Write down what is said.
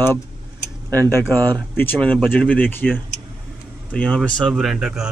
Rent a car, पीछे मैंने budget भी देखी है, तो यहाँ पे सब rent a car.